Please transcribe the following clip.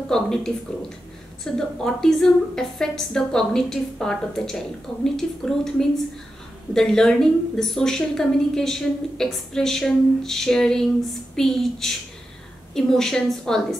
Cognitive growth. So the autism affects the cognitive part of the child. Cognitive growth means the learning, the social communication, expression, sharing, speech, emotions, all this.